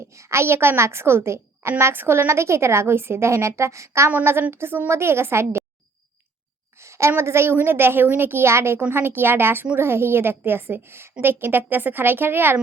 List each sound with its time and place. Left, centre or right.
0.1 s a woman's voice: right
4.2 s a woman's voice: right
6.7 s a sound: right
7.2 s a woman's voice: right
8.9 s a woman's voice: right